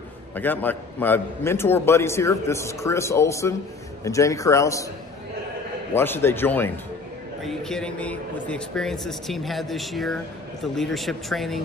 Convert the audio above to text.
I got my mentor buddies here. This is Chris Olson and Jamie Kraus. Why should they join? Are you kidding me? With the experience this team had this year, with the leadership training,